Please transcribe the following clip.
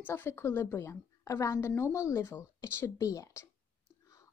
Of equilibrium around the normal level it should be at.